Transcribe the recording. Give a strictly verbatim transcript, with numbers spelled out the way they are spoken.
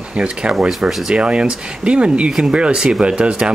Here's Cowboys versus Aliens. It even, you can barely see it, but it does down.